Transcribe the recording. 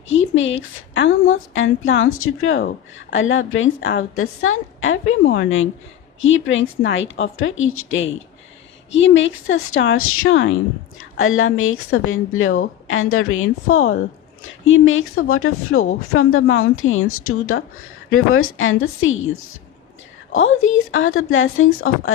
He makes animals and plants to grow. Allah brings out the sun every morning. He brings night after each day. He makes the stars shine. Allah makes the wind blow and the rain fall. He makes the water flow from the mountains to the rivers and the seas. All these are the blessings of